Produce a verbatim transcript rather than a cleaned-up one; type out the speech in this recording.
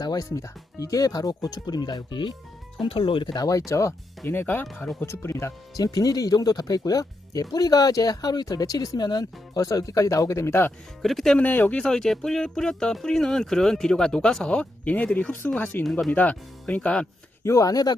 나와 있습니다. 이게 바로 고추뿌리입니다. 여기 솜털로 이렇게 나와 있죠. 얘네가 바로 고추뿌리입니다. 지금 비닐이 이 정도 덮여 있고요. 예, 뿌리가 이제 하루 이틀 며칠 있으면은 벌써 여기까지 나오게 됩니다. 그렇기 때문에 여기서 이제 뿌리, 뿌렸던 뿌리는 그런 비료가 녹아서 얘네들이 흡수할 수 있는 겁니다. 그러니까 요 안에다.